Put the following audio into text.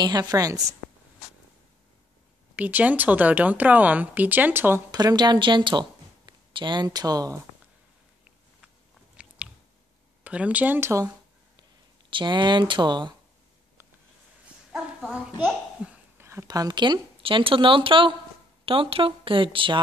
Have friends. Be gentle, though. Don't throw them. Be gentle. Put them down gentle. Gentle. Put them gentle. Gentle. A pumpkin. A pumpkin. Gentle. Don't throw. Don't throw. Good job.